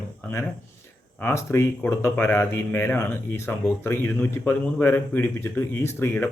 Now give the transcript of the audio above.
അങ്ങനെ ആ സ്ത്രീ കൊടുത്ത പരാതിയിന്മേലാണ് ഈ സംഭവം. 213 പേരെ പീഡിപ്പിച്ചിട്ട് ഈ സ്ത്രീയുടെ